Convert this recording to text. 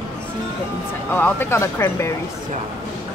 See the inside. Oh, I'll take out the cranberries. Yeah.